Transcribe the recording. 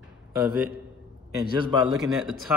of it. And just by looking at the top